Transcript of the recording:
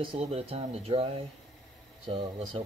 Just a little bit of time to dry, so let's hope.